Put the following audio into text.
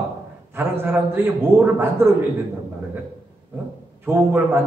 다른 사람들에게 뭐를 만들어줘야 된단 말이에요. 어? 좋은 걸.